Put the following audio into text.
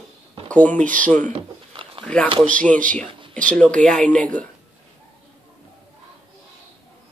Con mi Zoom. Rap conciencia. Eso es lo que hay, nigga.